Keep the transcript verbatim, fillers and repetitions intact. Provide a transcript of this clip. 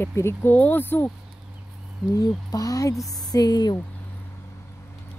É perigoso. Meu pai do céu.